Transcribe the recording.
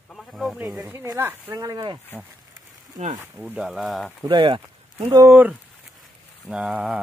Masuk belum nih dari sini lah, leng. Nah, udahlah. Udah ya. Mundur. Nah.